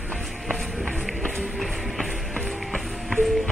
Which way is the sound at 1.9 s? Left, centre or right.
Centre.